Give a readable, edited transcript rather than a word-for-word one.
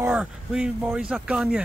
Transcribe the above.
More, we need more. He's not gone yet.